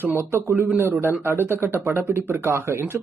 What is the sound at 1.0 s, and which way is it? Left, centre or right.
Speech, right.